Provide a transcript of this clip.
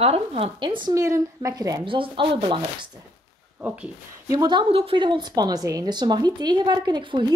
Arm gaan insmeren met crème. Dus dat is het allerbelangrijkste. Oké. Je model moet ook volledig ontspannen zijn. Dus ze mag niet tegenwerken. Ik voel hier